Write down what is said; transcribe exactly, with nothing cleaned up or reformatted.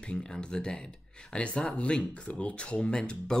And the dead. And it's that link that will torment both.